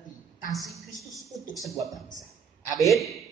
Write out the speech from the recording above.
Kasih Kristus untuk sebuah bangsa. Amin.